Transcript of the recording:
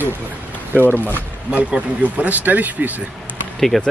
ऊपर प्योर मल कॉटन के ऊपर है, स्टाइलिश पीस है। ठीक है सर।